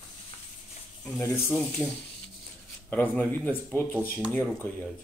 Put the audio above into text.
На рисунке разновидность по толщине рукояти.